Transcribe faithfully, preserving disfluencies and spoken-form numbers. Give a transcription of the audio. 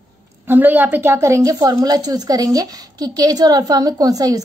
हम लोग यहाँ पे क्या करेंगे, फॉर्मूला चूज करेंगे कि केज और अल्फा में कौन सा यूज।